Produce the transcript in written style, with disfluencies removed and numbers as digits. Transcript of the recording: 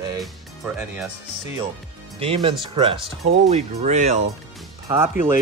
for NES Seal. Demon's Crest, Holy Grail, population.